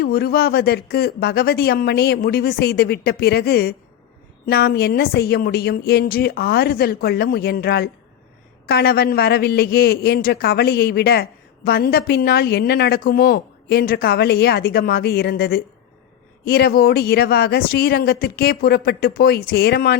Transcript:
உருவாவதற்கு பகவதி அம்மனே முடிவு செய்துவிட்ட பிறகு நாம் என்ன செய்ய முடியும் என்று ஆறுதல் கொள்ள முயன்றாள். கணவன் வரவில்லையே என்ற கவலையை விட வந்த பின்னால் என்ன நடக்குமோ என்ற கவலையே அதிகமாக இருந்தது. இரவோடு இரவாக ஸ்ரீரங்கத்திற்கே புறப்பட்டு போய் சேரமான்.